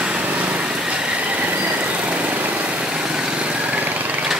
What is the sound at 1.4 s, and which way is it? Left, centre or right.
Vehicle, right.